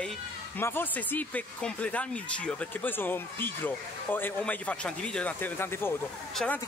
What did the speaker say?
Ma forse sì per completarmi il giro, perché poi sono un pigro, o meglio faccio tanti video, tante, tante foto. C'è tanti.